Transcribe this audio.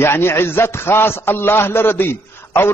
یعنی عزت خاص الله لره دی. او.